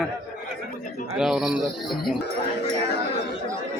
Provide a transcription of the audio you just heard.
गावरान जातीचा कोंब.